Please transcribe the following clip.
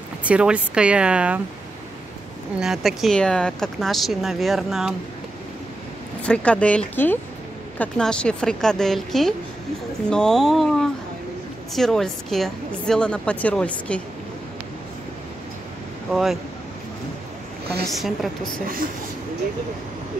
Тирольская, такие, как наши, наверное, фрикадельки, как наши фрикадельки, но тирольские, сделано по-тирольски. Ой, come sempre tu sei.